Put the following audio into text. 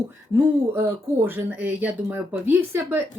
Ну, кожен, я думаю, повівся би.